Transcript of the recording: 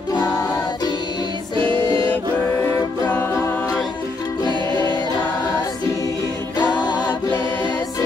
God is ever bright. Let us give the blessing.